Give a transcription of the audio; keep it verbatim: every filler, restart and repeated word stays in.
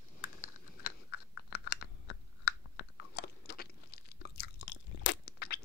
(no speech)